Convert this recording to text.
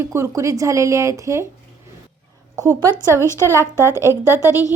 कुरकुरीत झालेले आहेत हे. खूपच चविष्ट लागतात. एकदा तरी ही.